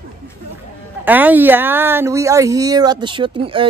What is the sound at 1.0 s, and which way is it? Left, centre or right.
A man's voice, centre.